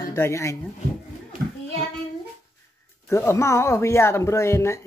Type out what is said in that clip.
Dua ñu añ. Kơ ôh hmâo ôh bia tăm brơi anai.